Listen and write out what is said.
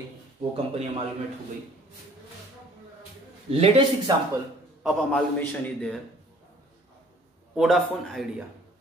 वो company amalgamate हो गई। Latest example of amalgamation is there, Vodafone Idea.